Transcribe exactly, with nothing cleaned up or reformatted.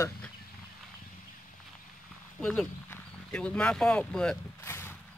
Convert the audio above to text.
Wasn't it was my fault, but.